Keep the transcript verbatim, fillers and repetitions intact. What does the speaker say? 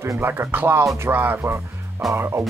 Like a cloud drive, or uh, a